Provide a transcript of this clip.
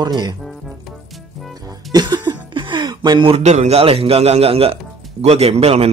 Ya. Main murder enggak leh, enggak. Gua gembel main.